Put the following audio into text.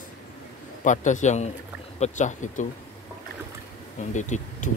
Padas yang pecah gitu nanti.